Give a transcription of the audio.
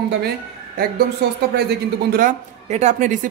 দামে, একদম সস্তা প্রাইসে কিন্তু বন্ধুরা এটা আপনি রিসিভ।